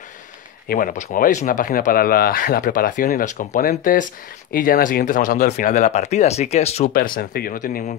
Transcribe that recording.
Y bueno, pues como veis, una página para la preparación y los componentes. Y ya en la siguiente estamos hablando del final de la partida, así que súper sencillo, no tiene ningún